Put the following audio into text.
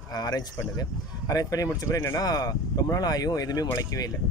Arrange பண்ணுது. Arrange பண்ணி முடிச்ச பிறகு என்னென்னா, ரொம்ப நாள் ஆகியும் எதுவுமே முளைக்கவே இல்லை.